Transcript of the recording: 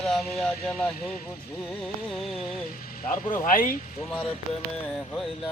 আমি আগে নাহি বুঝি। তারপরে ভাই? তোমার প্রেমে হইলাম।